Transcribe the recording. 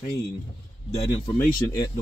That information at the